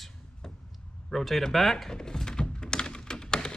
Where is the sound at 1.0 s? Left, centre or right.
Centre.